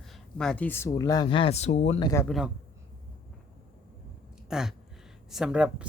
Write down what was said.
มาที่0ล่าง50นะครับพี่น้อง อ่ะ สำหรับ